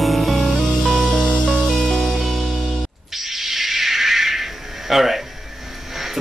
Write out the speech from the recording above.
Alright.